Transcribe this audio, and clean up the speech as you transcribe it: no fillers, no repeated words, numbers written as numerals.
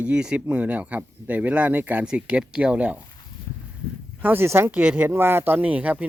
20 มื้อแล้วครับ ได้เวลาในการสิเก็บเกี่ยวแล้ว เฮาสิสังเกตเห็นว่าตอนนี้ครับพี่